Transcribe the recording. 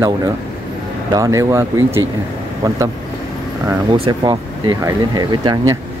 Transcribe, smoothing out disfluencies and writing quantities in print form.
Đầu nữa. Đó, nếu quý anh chị quan tâm mua xe Ford thì hãy liên hệ với Trang nha.